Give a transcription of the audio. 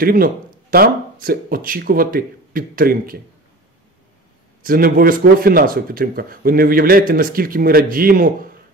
Потрібно там це очікувати підтримки. Це не обов'язково фінансова підтримка. Ви не уявляєте, наскільки ми радіємо.